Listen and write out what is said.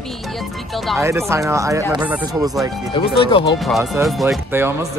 You have to be filled out. I had to sign out. My principal was like, it was like a whole process. Like they almost